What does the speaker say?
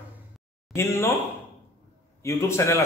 বিভিন্ন YouTube channel.